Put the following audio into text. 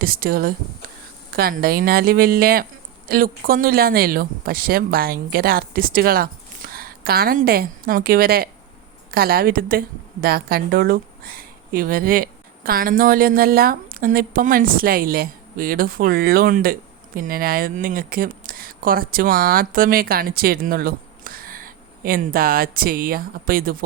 ആർട്ടിസ്റ്റുകൾ കണ്ടു കഴിഞ്ഞാൽ വലിയ ലുക്കൊന്നുമില്ലാന്നേ ഉള്ളൂ, പക്ഷേ ഭയങ്കര ആർട്ടിസ്റ്റുകളാണ്. കാണണ്ടേ നമുക്കിവരെ കലാവിരുദ്ധ? ഇതാ കണ്ടോളൂ. ഇവർ കാണുന്ന പോലെയൊന്നുമല്ല എന്നിപ്പം മനസ്സിലായില്ലേ? വീട് ഫുള്ളും ഉണ്ട്. പിന്നെ ഞാൻ നിങ്ങൾക്ക് കുറച്ച് മാത്രമേ കാണിച്ചു തരുന്നുള്ളൂ. എന്താ ചെയ്യുക? അപ്പോൾ.